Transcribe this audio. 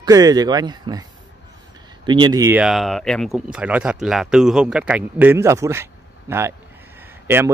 Ok rồi các bác nhé. Này. Tuy nhiên thì em cũng phải nói thật là từ hôm cắt cành đến giờ phút này. Đấy. Em mới.